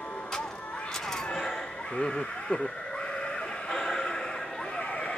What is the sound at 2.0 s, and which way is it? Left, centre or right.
Speech, centre.